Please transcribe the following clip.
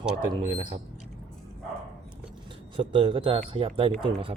พอตึงมือนะครับ สเตอร์ก็จะขยับได้นิดนึงนะครับ